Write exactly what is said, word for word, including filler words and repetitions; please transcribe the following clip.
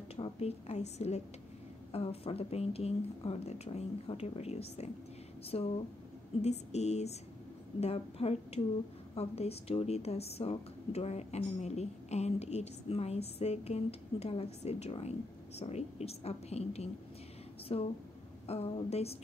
Topic I select uh, for the painting or the drawing, whatever you say. So this is the part two of the story, the sock drawer anomaly, and it's my second galaxy drawing. Sorry, it's a painting. So uh, the